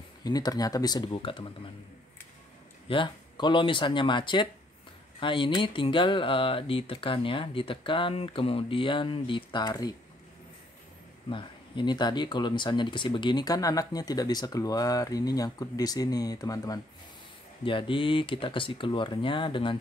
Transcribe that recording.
Ini ternyata bisa dibuka teman-teman. Ya, kalau misalnya macet, nah ini tinggal ditekan ya, ditekan kemudian ditarik. Nah, ini tadi kalau misalnya dikasih begini kan anaknya tidak bisa keluar, ini nyangkut di sini teman-teman. Jadi kita kasih keluarnya dengan